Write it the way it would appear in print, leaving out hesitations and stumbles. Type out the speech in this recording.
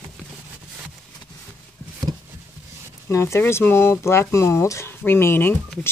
Now if there is mold, black mold remaining, which